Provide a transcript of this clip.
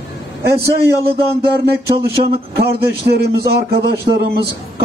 Esenyalı'dan dernek çalışanı kardeşlerimiz, arkadaşlarımız.